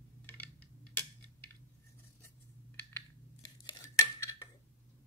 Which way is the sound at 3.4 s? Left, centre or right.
Centre.